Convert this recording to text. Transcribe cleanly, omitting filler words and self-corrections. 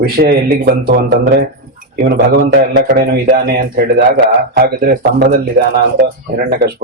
ವಿಷಯ ಎಲ್ಲಿಗೆ ಬಂತು ಅಂತಂದ್ರೆ, ಇವನು ಭಗವಂತ ಎಲ್ಲ ಕಡೆನೂ ಇದ್ದಾನೆ ಅಂತ ಹೇಳಿದಾಗ, ಹಾಗಿದ್ರೆ ಸ್ತಂಭದಲ್ಲಿದ್ದಾನ ಅಂತ ಹಿರಣ್ಯಕಶಿಪು.